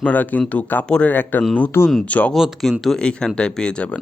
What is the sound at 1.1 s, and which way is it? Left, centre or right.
Speech, left.